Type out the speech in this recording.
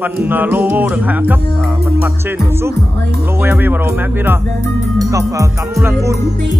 Phần logo được hạ cấp ở phần mặt trên của súp, logo EB Pro MXR, cọc cắm là full.